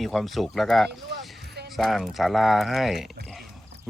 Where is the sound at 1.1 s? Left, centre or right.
Right.